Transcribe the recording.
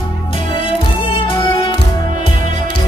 (no speech)